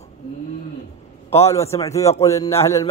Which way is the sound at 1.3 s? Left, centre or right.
Centre.